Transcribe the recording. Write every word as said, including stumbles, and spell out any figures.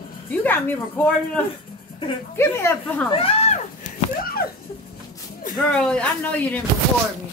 You got me recording them. Give me that phone. Girl, I know you didn't record me.